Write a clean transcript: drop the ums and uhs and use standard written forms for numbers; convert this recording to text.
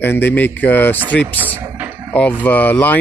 And they make strips of